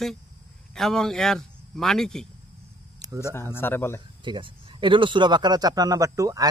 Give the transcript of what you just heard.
এবং এর মানে কি? স্যারে বলে। ঠিক আছে, এটা হলো সূরা বাকারা চ্যাপ্টার নাম্বার 2।